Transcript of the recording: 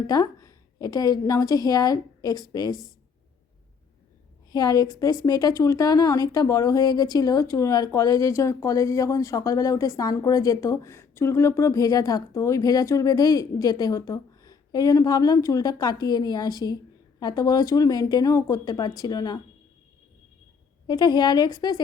এটার নাম হচ্ছে hair express. Hair express. মেয়েটা চুলটা না অনেকটা বড় হয়ে গেছিলো চুল, আর কলেজে যখন সকালবেলা উঠে স্নান করে যেত, চুলগুলো পুরো ভেজা থাকতো, ওই ভেজা চুল বেঁধেই যেতে হতো। এই জন্য ভাবলাম চুলটা কাটিয়ে নিয়ে আসি, এত বড় চুল মেনটেনও করতে পারছিল না। এটা হেয়ার এক্সপ্রেস।